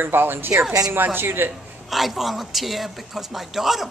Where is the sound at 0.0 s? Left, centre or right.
Right.